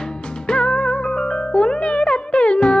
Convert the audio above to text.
நான் உன்னிடத்தில்.